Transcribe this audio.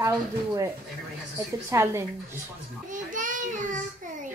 I'll do it. It's a challenge.